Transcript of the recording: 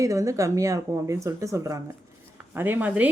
இது வந்து கம்மியாக இருக்கும் அப்படின்னு சொல்லிட்டு சொல்கிறாங்க. அதே மாதிரி.